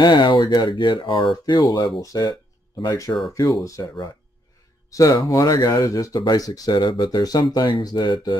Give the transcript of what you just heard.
Now we got to get our fuel level set to make sure our fuel is set right. So what I got is just a basic setup, but there's some things that